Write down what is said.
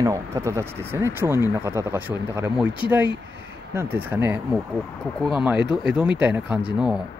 の方たちですよね。町人の方とか商人だから、もう一大、なんていうんですかね、もうここがまあ江戸みたいな感じの。